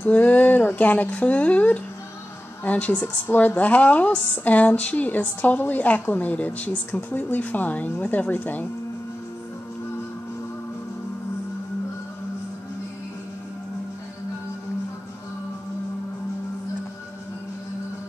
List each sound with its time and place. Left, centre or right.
0.0 s speech: left